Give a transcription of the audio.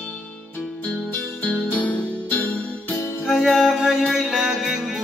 Kaya ngayon'y laging